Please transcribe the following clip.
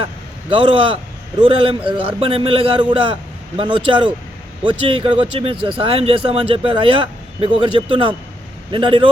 గౌరవ urban MLA గారు కూడా మన వచ్చారు. వచ్చి ఇక్కడికి వచ్చి మేము సహాయం చేస్తామని చెప్పారు. అయ్యా, మీకు ఒకటి చెప్తున్నాం, నిన్నటి రోజు.